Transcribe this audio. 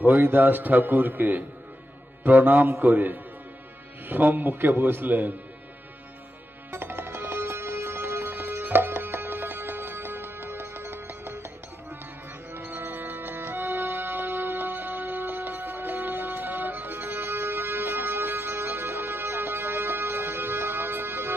হরিদাস ঠাকুরকে প্রণাম করে সম্মুখে বসলেন।